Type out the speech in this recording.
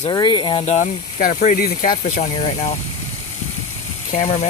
Missouri, and got a pretty decent catfish on here right now. Cameraman.